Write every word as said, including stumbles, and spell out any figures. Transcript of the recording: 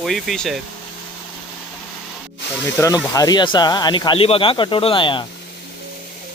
कोई फिश आहेत. तर मित्रांनो, भारी असा आणि खाली बघा, कटोडो नाही हा.